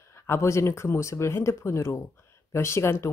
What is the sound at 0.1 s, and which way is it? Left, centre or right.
A woman's voice, left.